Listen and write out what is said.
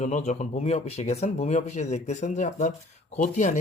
জন্য যখন ভূমি অফিসে গেছেন, ভূমি অফিসে দেখতেছেন যে আপনার খতিয়ানে।